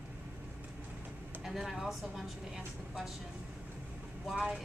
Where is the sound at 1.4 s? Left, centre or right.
Centre.